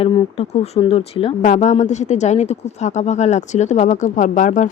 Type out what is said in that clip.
মুখটা খুব সুন্দর ছিল। বাবা আমাদের সাথে যায়নি তো খুব ফাঁকা ফাঁকা লাগছিল, তো বাবাকে বারবার।